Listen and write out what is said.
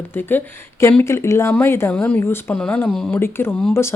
Chemical இல்லாமல் இதை வந்து நம்ம யூஸ் பண்ணோன்னா நம்ம முடிக்கு ரொம்ப.